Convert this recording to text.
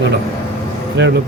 കേട്ടോ, ഇത്രയേ ഉള്ളൂ.